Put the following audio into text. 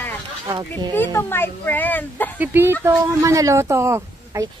Okay. Pepito, my friend. Pepito Manaloto. Ay,